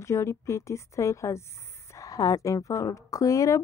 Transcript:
Jolie-Pitt's style has evolved quite a.